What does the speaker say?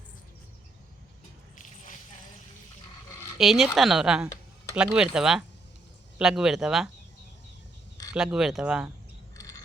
ఏం చేస్తానవురా? ప్లగ్ పెడతావా? ప్లగ్ పెడతావా? ప్లగ్ పెడతావా?